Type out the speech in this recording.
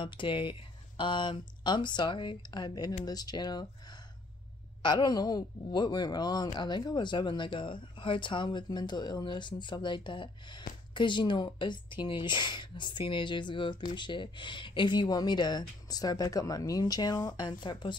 Update. I'm sorry I abandoned this channel. I don't know what went wrong. I think I was having like a hard time with mental illness and stuff like that. Cause you know, as teenagers go through shit. If you want me to start back up my meme channel and start posting